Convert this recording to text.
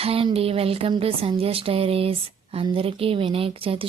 Hi అండి, welcome to Sandhya's diaries. అందరికీ వినాయక చవితి.